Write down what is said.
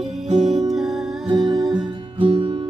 た。